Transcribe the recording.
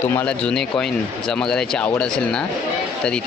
तुम्हाला जुने कॉईन जमा करायची आवड असेल ना, तर इथे.